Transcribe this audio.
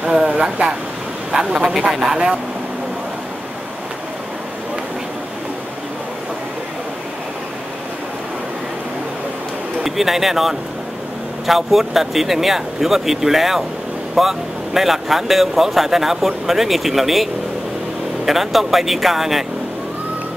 หลังจากศาลอุทธรณ์พิพากษาแล้ว ผิดวินัยแน่นอน ชาวพุทธตัดสินอย่างเนี้ยถือว่าผิดอยู่แล้ว เพราะในหลักฐานเดิมของศาสนาพุทธมันไม่มีสิ่งเหล่านี้ ฉะนั้นต้องไปฎีกาไง